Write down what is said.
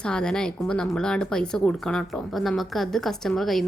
സാധനം അയക്കുമ്പോൾ നമ്മളാണ് പൈസ കൊടുക്കണം കേട്ടോ. അപ്പോൾ നമുക്കത് കസ്റ്റമർ കയ്യിൽ